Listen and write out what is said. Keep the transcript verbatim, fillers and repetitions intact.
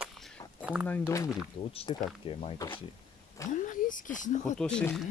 こんなにどんぐりって落ちてたっけ、毎年。あんまり意識しなかったよね。